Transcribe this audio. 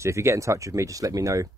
So if you get in touch with me, just let me know.